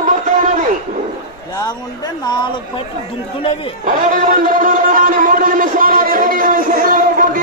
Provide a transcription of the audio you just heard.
పూర్తయినది. లేకుంటే 4 పట్లు దుంకుతున్నవి. 3 నిమిషాల 28 సెకండ్లు పూర్తి.